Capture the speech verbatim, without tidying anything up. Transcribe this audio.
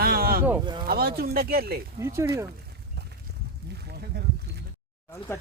അപ്പൊ അത് ചുണ്ടൊക്കെ അല്ലേ? ഈ ചെടിയോ?